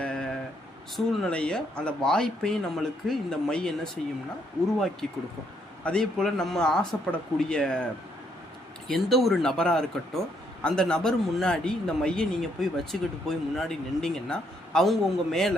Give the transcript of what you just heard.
சூழ்நிலையை, அந்த வாய்ப்பையும் நம்மளுக்கு இந்த மை என்ன செய்யும்னா உருவாக்கி கொடுக்கும். அதே போல் நம்ம ஆசைப்படக்கூடிய எந்த ஒரு நபராக இருக்கட்டும், அந்த நபர் முன்னாடி இந்த மையை நீங்கள் போய் வச்சுக்கிட்டு போய் முன்னாடி நின்றீங்கன்னா அவங்க உங்கள் மேலே.